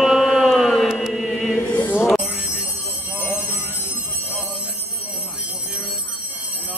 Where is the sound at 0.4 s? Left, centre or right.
Centre.